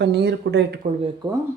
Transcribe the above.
ನೀರು ಕೂಡ ಇಟ್ಕೊಳ್ಬೇಕು.